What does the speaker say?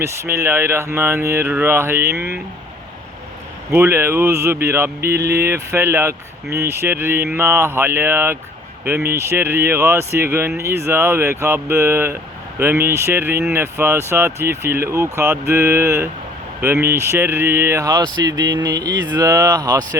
Bismillahirrahmanirrahim. Kul euzu bi rabbil felak min şerri ma halak ve min şerri gasikin iza vekab ve min şerri nefasati fil ukad ve min şerri hasidin iza hased.